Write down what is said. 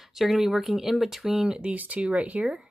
So you're going to be working in between these two right here.